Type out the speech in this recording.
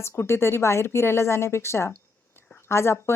कुठेतरी बाहेर फिरायला जाण्यापेक्षा आज आपण.